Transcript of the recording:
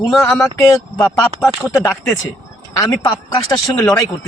গুনাহ আমাকে বা পাপ কাজ করতে ডাকতেছে, আমি পাপ কাজটার সঙ্গে লড়াই করতে।